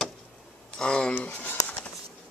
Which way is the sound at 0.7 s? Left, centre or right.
Centre.